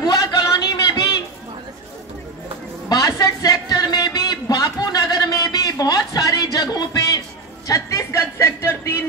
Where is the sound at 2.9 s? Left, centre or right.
Left.